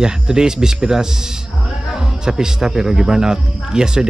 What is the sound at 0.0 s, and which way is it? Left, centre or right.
Speech, centre.